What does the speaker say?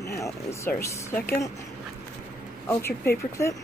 Now this is our second altered paperclip.